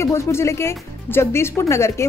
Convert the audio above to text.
भोजपुर जिले के जगदीशपुर नगर के